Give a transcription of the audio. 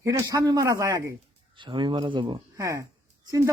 এটা স্বামী মারা যায় আগে। স্বামী মারা যাব। হ্যাঁ, চিন্তা।